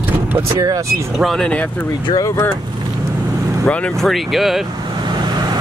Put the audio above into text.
Let's hear how she's running after we drove her. Running pretty good.